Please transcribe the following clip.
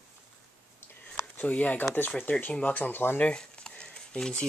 So yeah, I got this for 13 bucks on Plunder. You can see